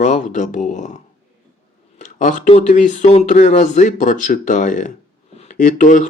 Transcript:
Правда була. А хто твій сон три рази прочитає, і той,